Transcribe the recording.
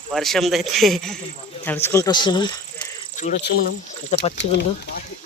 వర్షం అయితే తడుచుకుంటూ వస్తున్నాం. చూడొచ్చు మనం ఎంత పచ్చిగా ఉందో.